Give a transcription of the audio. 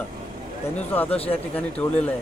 त्यांनी जो आदर्श या ठिकाणी ठेवलेला आहे.